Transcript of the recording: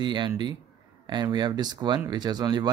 C and D, and we have disk 1, which has only one